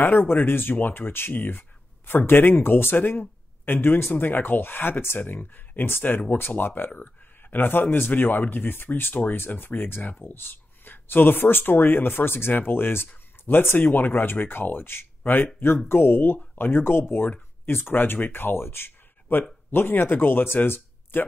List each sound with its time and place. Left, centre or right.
0.0 s speech: left
9.2 s speech: left